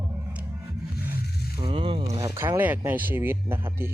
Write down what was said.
นะครับครั้งแรกในชีวิตนะครับที่